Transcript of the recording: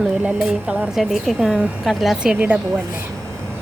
ഒന്നുമില്ലല്ലേ ഈ കളർ ചെടി, കടലാസ് ചെടിയുടെ പൂവല്ലേ.